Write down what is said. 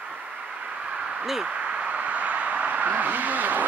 Nee.